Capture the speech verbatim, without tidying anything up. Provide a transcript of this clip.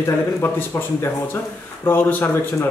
डेटाले पनि बत्तीस पर्सेन्ट देखाउँछ र अरू सर्वेक्षणहरू।